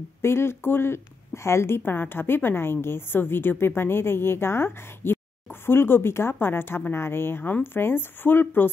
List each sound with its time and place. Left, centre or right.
0.2 s a woman's voice: left